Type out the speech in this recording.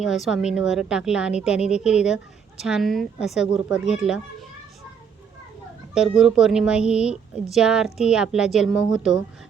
स्वामींवर टाकलं आणि त्यांनी देखील इथं छान असं गुरुपद घेतलं. तर गुरुपौर्णिमा ही ज्या अर्थी आपला जन्म होतो.